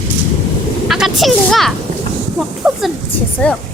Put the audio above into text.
아까 친구가 막 포즈를 취했어요.